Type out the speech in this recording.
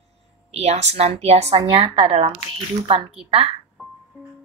yang senantiasa nyata dalam kehidupan kita.